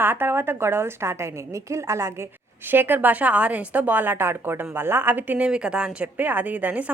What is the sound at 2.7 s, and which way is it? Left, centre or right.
A woman's voice, right.